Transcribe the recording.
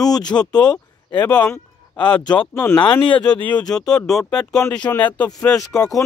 Use হতো এবং যত্ন না নিয়ে যদি ইউজ হতো, ডোরপ্যাড কন্ডিশন এত ফ্রেশ কখন।